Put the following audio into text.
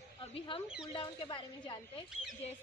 अभी हम cool down के बारे में जानते हैं। जैसे।